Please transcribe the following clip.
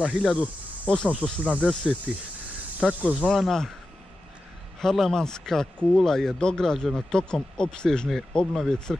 1870-ih. Takozvana Harlemanska kula je dograđena tokom opsežne obnove crkve.